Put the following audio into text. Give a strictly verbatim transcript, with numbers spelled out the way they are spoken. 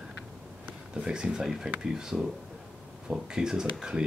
The vaccines are effective. So for cases of claim.